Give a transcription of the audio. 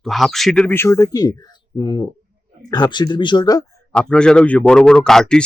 তো হাফ শিটের বিষয়টা কি, হাফ শিটের বিষয়টা আপনারা যারা ওই যে বড় বড় কার্টিজ